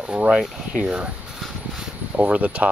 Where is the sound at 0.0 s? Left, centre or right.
Right.